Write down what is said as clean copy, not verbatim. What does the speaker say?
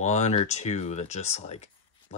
One or two that just like